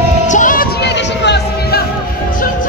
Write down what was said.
저 뒤에 계신 것 같습니다.